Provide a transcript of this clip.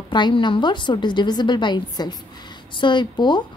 Prime number, so it is divisible by itself. So இப்போது